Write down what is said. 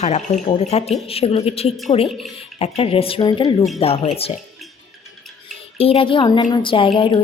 খারাপ হয়ে পড়ে থাকে, সেগুলোকে ঠিক করে একটা রেস্টুরেন্টের লুক দেওয়া হয়েছে। এর আগে অন্যান্য জায়গায়।